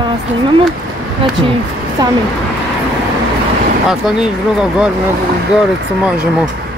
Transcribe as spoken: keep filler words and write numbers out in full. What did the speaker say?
Snimamo, znači sami. Ako niš drugo, Gornju Goricu možemo.